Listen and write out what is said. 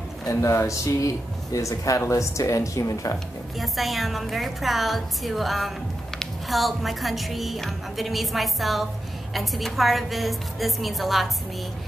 And she is a catalyst to end human trafficking. Yes, I am. I'm very proud to help my country. I'm Vietnamese myself, and to be part of this means a lot to me.